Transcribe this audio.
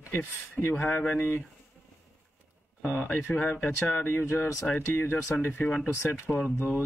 If you have any, if you have HR users, IT users, and if you want to set for those.